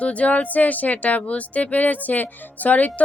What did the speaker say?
জ্বলছে সেটা বুঝতে পেরেছে। সরি।